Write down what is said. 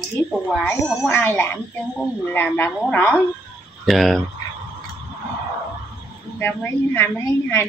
Biết rồi hoài không có ai làm chứ không có người làm không có nổi. Dạ. Ra mấy hai.